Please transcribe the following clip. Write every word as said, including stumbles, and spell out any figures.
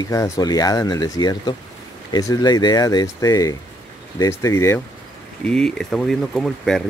Soleada en el desierto. Esa es la idea de este, de este video. Y estamos viendo cómo el perrito